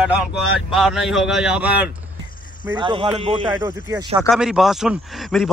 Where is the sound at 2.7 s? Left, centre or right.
Centre.